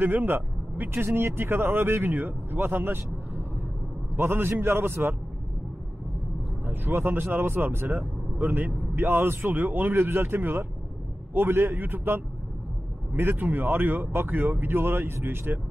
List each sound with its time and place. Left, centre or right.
0.0 s speech: right
6.6 s speech: right